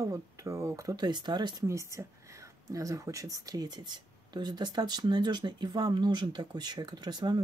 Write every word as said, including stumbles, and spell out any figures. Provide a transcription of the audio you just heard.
Вот кто-то и старость вместе захочет встретить. То есть достаточно надежно, и вам нужен такой человек, который с вами.